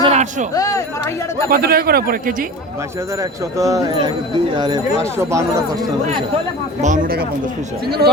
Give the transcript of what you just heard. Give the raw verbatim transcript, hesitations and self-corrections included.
আটশো। কত টাকা করে পড়ে কেজি? বাইশ হাজার একশত এক দুই আরে পাঁচশো বান্ন টাকা পাঁচশো পয়সা, বান্ন টাকা পঞ্চাশ পয়সা।